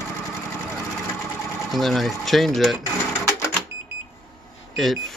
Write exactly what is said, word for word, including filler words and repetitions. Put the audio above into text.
And then I change it, it.